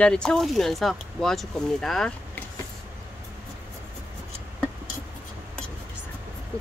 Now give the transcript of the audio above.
자리 채워주면서 모아줄 겁니다. 이렇게 싹.